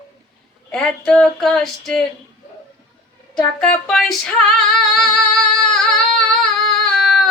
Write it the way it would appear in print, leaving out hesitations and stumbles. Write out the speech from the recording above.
এত কষ্টের টাকা পয়সা।